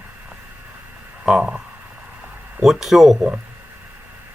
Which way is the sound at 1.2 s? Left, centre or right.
Centre.